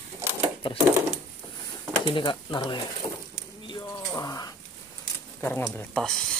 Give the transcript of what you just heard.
Terus sini Kak, naruh ya. Iya. Sekarang ngambil tas.